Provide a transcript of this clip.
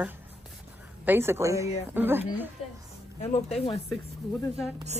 Basically. Yeah. And look, they want six. What is that?